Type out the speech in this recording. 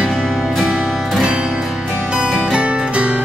(no speech)